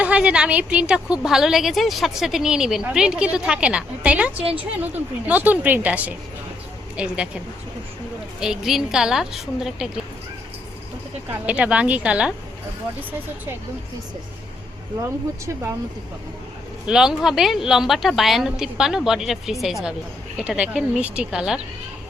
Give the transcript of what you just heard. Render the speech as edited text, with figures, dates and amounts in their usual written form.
হয় যে না, আমি এই প্রিন্টটা খুব ভালো লেগেছে, সাথে সাথে নিয়ে নেবেন। প্রিন্ট কিন্তু থাকে না, তাই না? চেঞ্জ হয়ে নতুন প্রিন্ট। নতুন প্রিন্ট আসে। এই যে দেখেন, এই গ্রিন কালার, সুন্দর একটা গ্রিন। এটা বাঙ্গি colour. Body size হচ্ছে একদম free size, long হচ্ছে 52-53। লং হবে লম্বাটা 52-53, বডিটা ফ্রি সাইজ হবে। এটা দেখেন মিষ্টি কালার।